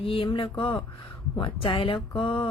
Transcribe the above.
ยิ้มแล้วก็หัวใจแล้วก็